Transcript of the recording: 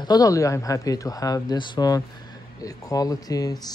Totally, I'm happy to have this one. Quality.